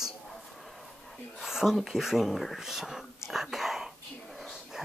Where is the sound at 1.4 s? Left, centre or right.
Centre.